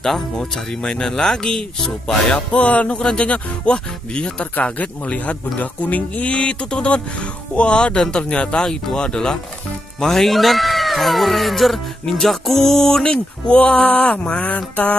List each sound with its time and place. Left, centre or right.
0.4 s speech: centre
2.5 s speech: left
4.7 s speech: left
6.3 s speech: left
9.9 s speech: centre; by 15.0 s left